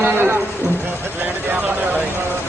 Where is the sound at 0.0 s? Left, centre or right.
Right.